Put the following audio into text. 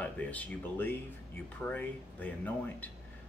Like this, you believe, you pray, they anoint.